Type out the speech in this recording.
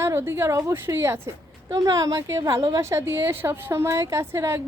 অধিকার অবশ্যই আছে। তোমরা আমাকে ভালোবাসা দিয়ে সব সময় কাছে রাখবে।